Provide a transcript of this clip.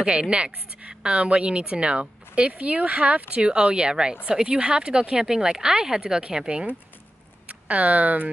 Okay, next, what you need to know. If you have to, oh yeah, right. So if you have to go camping, like I had to go camping,